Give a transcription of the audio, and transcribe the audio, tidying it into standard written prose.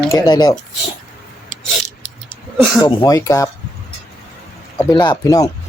แกะได้แล้ว ต้มหอยกาบ เอาไปลาบพี่น้อง